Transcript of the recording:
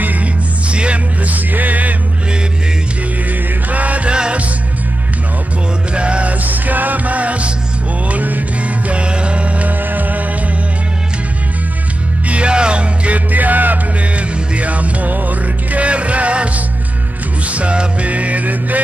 Siempre, siempre me llevarás, no podrás jamás olvidar. Y aunque te hablen de amor, querrás tú saber de